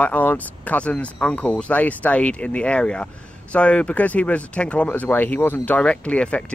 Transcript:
Aunts, cousins, uncles, they stayed in the area. So because he was 10 kilometres away, he wasn't directly affected.